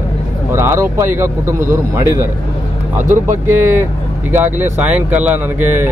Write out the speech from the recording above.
ಅವರ ಆರೋಪ ಈಗ ಕುಟುಂಬದವರು ಮಾಡಿದ್ದಾರೆ. ಅದ್ರ ಬಗ್ಗೆ ಈಗಾಗಲೇ ಸಾಯಂಕಾಲ ನನಗೆ.